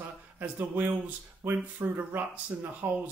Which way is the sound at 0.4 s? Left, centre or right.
Right.